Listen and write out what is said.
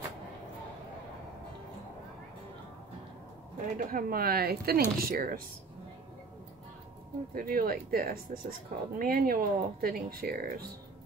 But I don't have my thinning shears. I have to do like this. This is called manual thinning shears.